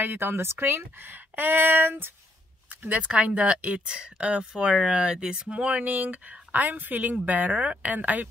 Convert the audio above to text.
It on the screen, and that's kinda it for this morning. I'm feeling better and I